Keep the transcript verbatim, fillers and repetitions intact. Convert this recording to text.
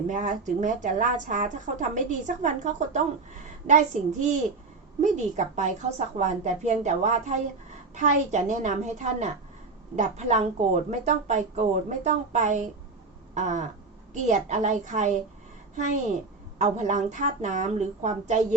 ไหมคะถึงแม้จะล่าช้าถ้าเขาทำไม่ดีสักวันเขาก็ต้องได้สิ่งที่ไม่ดีกลับไปเขาสักวัน แต่เพียงแต่ว่าถ้าไพ่จะแนะนำให้ท่านน่ะ ดับพลังโกรธไม่ต้องไปโกรธไม่ต้องไป เกลียดอะไรใคร ให้เอาพลังธาตุน้ำหรือความใจเย็น